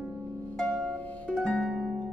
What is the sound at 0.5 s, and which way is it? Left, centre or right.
Harp, centre.